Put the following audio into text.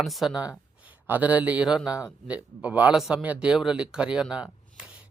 ಕಾಣಿಸೋಣ, ಅದರಲ್ಲಿ ಇರೋಣ, ಭಾಳ ಸಮಯ ದೇವರಲ್ಲಿ ಕರೆಯೋಣ.